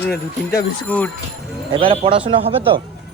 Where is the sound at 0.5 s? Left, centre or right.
Centre.